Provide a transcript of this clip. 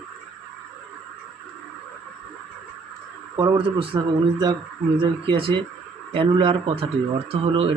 পরবর্তী প্রশ্ন দেখো 19 দাগ, 19 দাগ কী আছে? অ্যানুলার কথাটির অর্থ হলো।